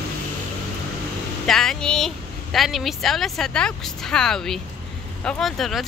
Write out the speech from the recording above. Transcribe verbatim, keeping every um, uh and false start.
დანი, დანი მისწავლა სად აქვს თავი. ოღონდ.